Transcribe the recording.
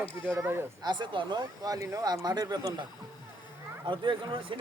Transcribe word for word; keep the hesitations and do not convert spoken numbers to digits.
আছে তো, নো তো আলি নো আর মাঠের বেতনটা আর দু একজন।